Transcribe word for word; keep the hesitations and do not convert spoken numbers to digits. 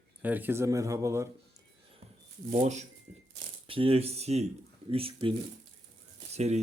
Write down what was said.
Herkese merhabalar. Bosch P F C üç bin seri.